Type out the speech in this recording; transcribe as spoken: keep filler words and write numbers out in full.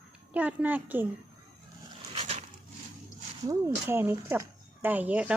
ยอดน่ากิน อืมแค่นี้เกือบได้เยอะแล้ว